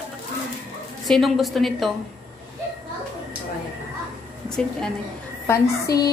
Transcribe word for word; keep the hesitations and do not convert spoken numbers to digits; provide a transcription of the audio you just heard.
Sinong gusto nito? Sino, ano? Pansit.